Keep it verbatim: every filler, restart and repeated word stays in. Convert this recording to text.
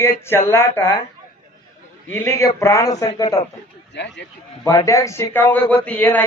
ಚೆಲ್ಲಾಟ, ಇಲ್ಲಿಗೆ ಪ್ರಾಣ ಸಂಕಟ ಅಂತ. ಬಡ್ಯಾಗ ಸಿಕ್ಕಾವಾಗ ಗೊತ್ತ ಏನಾಗಿ.